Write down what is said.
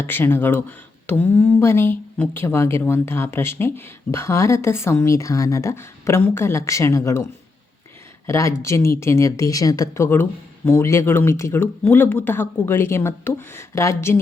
ಲಕ್ಷಣಗಳು ತುಂಬಾ ಮುಖ್ಯವಾಗಿರುವಂತಹ ಪ್ರಶ್ನೆ. ಭಾರತ ಸಂವಿಧಾನದ ಪ್ರಮುಖ ಲಕ್ಷಣಗಳು: ರಾಜ್ಯ ನೀತಿಯ ನಿರ್ದೇಶನ ತತ್ವಗಳು, ಮೌಲ್ಯಗಳು, ಮಿತಿಗಳು, ಮೂಲಭೂತ ಹಕ್ಕುಗಳಿಗೆ ಮತ್ತು ರಾಜ್ಯ.